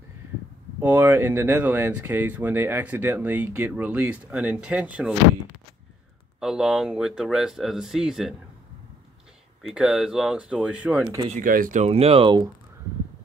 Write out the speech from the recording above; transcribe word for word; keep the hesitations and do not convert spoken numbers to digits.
Or in the Netherlands case, when they accidentally get released unintentionally along with the rest of the season. Because, long story short, in case you guys don't know,